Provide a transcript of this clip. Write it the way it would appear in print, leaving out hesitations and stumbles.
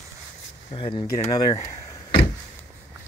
Go ahead and get another.